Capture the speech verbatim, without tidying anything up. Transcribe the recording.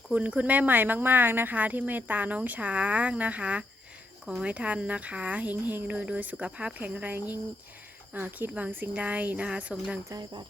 คุณคุณแม่ใหม่มาก ๆนะคะ ที่เมตตาน้องช้างนะคะ ขอให้ท่านนะคะเฮงๆโดยโดยสุขภาพแข็งแรงยิ่ง เอ่อคิดหวังสิ่งใดนะคะ สมดังใจปรารถ